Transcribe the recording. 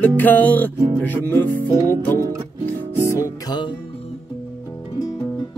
Le cœur, je me fonds dans son cœur.